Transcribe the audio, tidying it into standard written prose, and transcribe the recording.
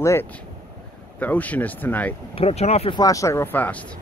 Lit the ocean is tonight. Turn off your flashlight real fast.